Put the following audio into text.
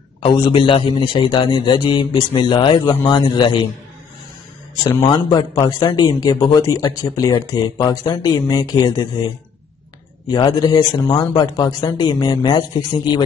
औज़ुबिल्लाहि मिनश्शैतानिर्रजीम, बिस्मिल्लाहिर्रहमानिर्रहीम। Salman but Pakistan team के बहुत ही अच्छे प्लेयर थे, पाकिस्तान टीम में खेलते थे। याद रहे, सलमान बट पाकिस्तान टीम में मैच फिक्सिंग की।